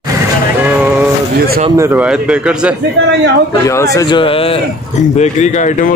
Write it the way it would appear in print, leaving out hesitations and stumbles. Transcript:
और ये सामने रवायत बेकर्स है, यहाँ से जो है बेकरी का आइटम।